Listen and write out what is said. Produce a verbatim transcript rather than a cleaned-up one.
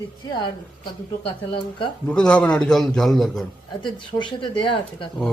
দিচ্ছি আর দুটো কাঁচা লঙ্কা। দুটো তো হবে না, একটু ঝাল ঝাল দরকার। আচ্ছা, সর্ষেতে দেয়া আছে কাঁচা।